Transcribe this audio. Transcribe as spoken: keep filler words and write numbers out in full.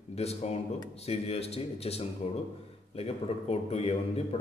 Discount, C G S T, H S N code, అలాగే product code to ఏ ఉంది.